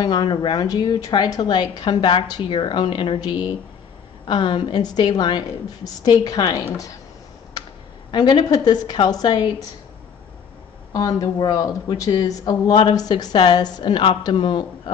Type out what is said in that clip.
On around you. Try to like come back to your own energy, and stay kind. I'm going to put this calcite on the world, which is a lot of success and optimal.